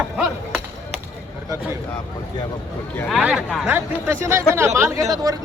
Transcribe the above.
हरकत नाही. नाही, ते तसे नाही ना, माल घेतात.